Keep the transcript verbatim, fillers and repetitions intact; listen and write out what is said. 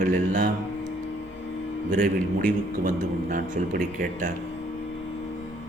எல்லாம் விரைவில் முடிவுக்கு வந்துவிடும். நான் சொல்படி கேட்டால்.